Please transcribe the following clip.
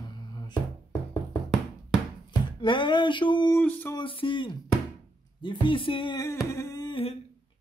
Les jours sont si difficiles.